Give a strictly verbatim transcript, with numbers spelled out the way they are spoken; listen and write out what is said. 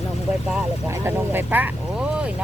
นมไปป้าแล้วก็ ให้ขนมไปปะโอ้ย